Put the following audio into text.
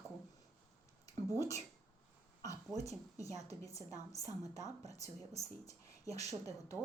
Будь, а потім я тобі це дам. Саме так працює у світі. Якщо ти готовий.